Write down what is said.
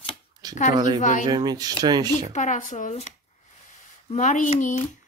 Czy dalej będziemy mieć szczęście? Big Parasol. Marini.